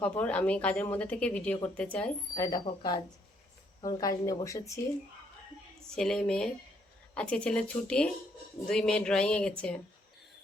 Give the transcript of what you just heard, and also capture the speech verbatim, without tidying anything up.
খবর, আমি কাজের মধ্যে থেকে ভিডিও করতে চাই। আর দেখো কাজ, এখন কাজ নিয়ে বসেছি। ছেলে মেয়ে, আজকে ছেলের ছুটি, দুই মেয়ে ড্রয়িংয়ে গেছে।